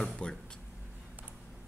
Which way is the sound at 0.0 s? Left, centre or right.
Centre.